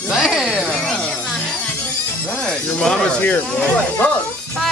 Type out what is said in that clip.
Damn. Your mom is here, bro.